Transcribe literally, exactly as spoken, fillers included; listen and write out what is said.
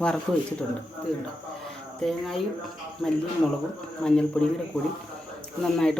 വറുത്ത് വെച്ചിട്ടുണ്ട്. ഇത് കണ്ടോ, തേങ്ങായും മല്ലിയും മുളകും മഞ്ഞൾപ്പൊടിയും കൂടെ കൂടി നന്നായിട്ട്.